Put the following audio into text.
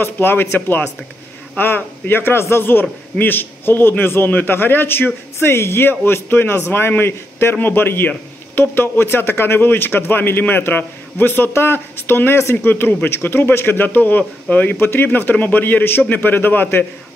Плавиться пластик. А якраз зазор між холодною зоною та гарячою – це і є ось той називаємий термобар'єр. Тобто оця така невеличка 2 мм висота з тонесенькою трубочкою. Трубочка для того і потрібна в термобар'єрі, щоб не передавати